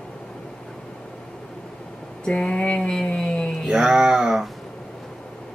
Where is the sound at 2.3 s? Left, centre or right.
Centre.